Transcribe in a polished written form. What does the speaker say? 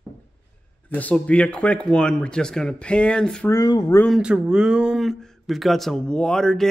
This will be a quick one. We're just going to pan through room to room. We've got some water